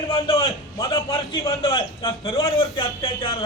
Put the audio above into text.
बांधव आहे, माझा पारसी बांधव आहे, त्या सर्वांवरती अत्याचार.